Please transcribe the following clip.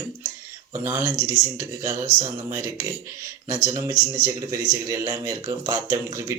ஒரு 4-5 டிசைன் இருக்குது, கலர்ஸும் அந்த மாதிரி இருக்குது. நான் சொன்ன மாதிரி சின்ன செக்குடு பெரிய செக்குடு எல்லாமே இருக்கும். பார்த்தவங்களுக்கு ரிப்பீட்.